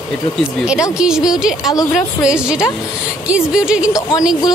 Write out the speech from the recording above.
এটাও kiss beauty. এটাও kiss বিউটির aloe vera fresh, যেটা কিস বিউটির কিন্তু অনেকগুলো।